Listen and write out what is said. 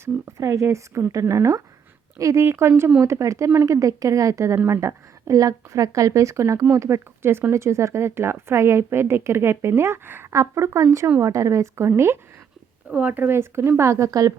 Fry చేసుకుంటున్నాను. ఇది కొంచెం మూత పెడితే మనకి దగ్గరగా అవుతుంది అనమాట. ఇలా ఫ్రై కలిపేసుకున్నాక మూత పెట్టి కుక్ చేసుకుంటే చూసారు కదా, ఇట్లా ఫ్రై అయిపోయి దగ్గరగా అయిపోయింది. అప్పుడు కొంచెం వాటర్ వేసుకోండి. వాటర్ వేసుకుని బాగా కలుపు.